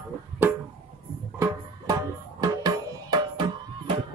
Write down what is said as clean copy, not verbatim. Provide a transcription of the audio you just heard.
(no speech)